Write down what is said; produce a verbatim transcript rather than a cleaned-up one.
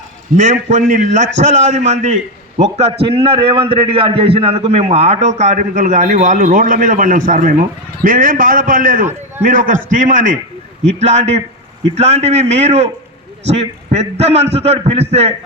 మేము కొన్ని లక్షలాది మంది ఒక్క చిన్న రేవంత్ రెడ్డి గారు చేసినందుకు మేము ఆటో కార్మికులు కానీ వాళ్ళు రోడ్ల మీద పడినాం సార్. మేము మేమేం బాధపడలేదు. మీరు ఒక స్కీమ్ అని ఇట్లాంటి ఇట్లాంటివి మీరు చి- పెద్ద మనసుతో పిలిస్తే.